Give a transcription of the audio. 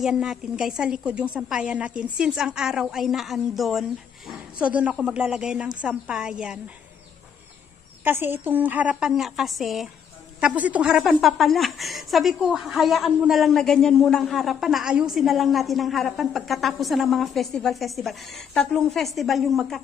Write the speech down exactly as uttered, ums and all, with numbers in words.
Yan natin guys, sa likod yung sampayan natin. Since ang araw ay naandon, so doon ako maglalagay ng sampayan. Kasi itong harapan nga kasi, tapos itong harapan pa pala. Sabi ko, hayaan mo na lang na ganyan muna ang harapan. Na ayusin na lang natin ang harapan pagkatapos na ng mga festival-festival. Tatlong festival yung magka